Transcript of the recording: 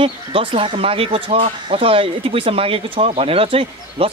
10 लाख मागेको छ अथवा यति पैसा मागेको छ भनेर चाहिँ।